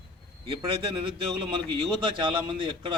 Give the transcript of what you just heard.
ఎప్పుడైతే నిరుద్యోగులు మనకి యువత చాలామంది ఎక్కడ